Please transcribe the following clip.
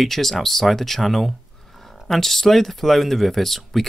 Features outside the channel, and to slow the flow in the rivers, we